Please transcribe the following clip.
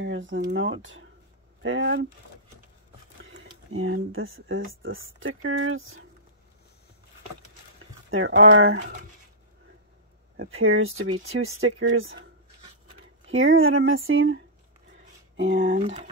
Here's the notepad, and this is the stickers. There are appears to be two stickers here that I'm missing, and